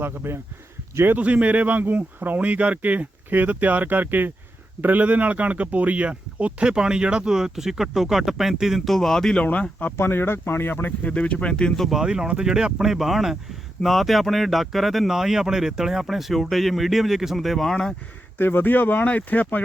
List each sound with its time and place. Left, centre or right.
0.0 s speech: right
1.1 s speech: right; by 9.4 s centre
9.4 s speech: left
10.0 s speech: left
11.1 s speech: centre
11.9 s speech: centre
18.3 s speech: left